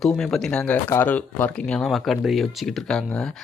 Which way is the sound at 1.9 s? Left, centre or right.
Centre.